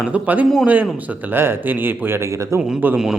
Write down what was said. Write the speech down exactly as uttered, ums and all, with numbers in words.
பதிமூணு நிமிஷத்தில் தேனியை போய் அடைகிறது. ஒன்பது மூணு.